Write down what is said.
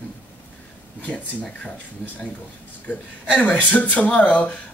You can't see my crotch from this angle. It's good. Anyway, so tomorrow,